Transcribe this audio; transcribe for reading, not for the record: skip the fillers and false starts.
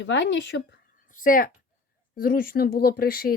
Щоб все зручно було пришити.